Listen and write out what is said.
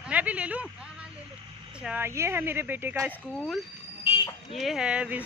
मैं भी ले लूँ? अच्छा, ये है मेरे बेटे का स्कूल, ये है।